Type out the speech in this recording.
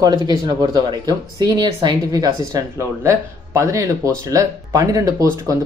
குவாலிஃபிகேஷனை பொறுத்த வரைக்கும் senior scientific அசிஸ்டன்ட்ல உள்ள 17 போஸ்ட்டில் 12 போஸ்ட்டுக்கு வந்து.